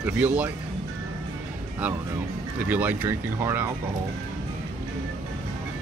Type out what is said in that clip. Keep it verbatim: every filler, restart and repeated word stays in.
If you like, I don't know, if you like drinking hard alcohol.